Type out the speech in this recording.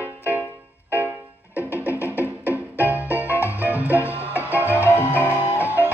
(no speech)